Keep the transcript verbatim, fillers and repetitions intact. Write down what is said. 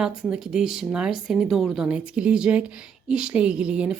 Hayatındaki değişimler seni doğrudan etkileyecek. İşle ilgili yeni